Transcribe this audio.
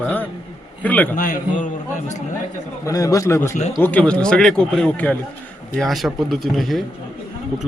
हा, फिरलं का? नाही, बरोबर नाही बसलं. नाही, बसलंय बसलंय, ओके बसलं, सगळे कोपरे ओके आले. हे अशा पद्धतीने हे कुठलं.